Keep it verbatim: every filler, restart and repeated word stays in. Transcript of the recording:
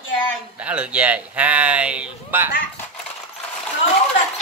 Đá lượt về, hai ba.